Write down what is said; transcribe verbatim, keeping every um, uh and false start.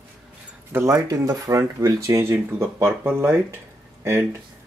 The light in the front will change into the purple light and